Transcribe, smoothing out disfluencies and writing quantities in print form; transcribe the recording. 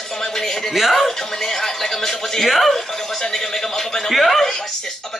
Yeah. Yeah. Yeah.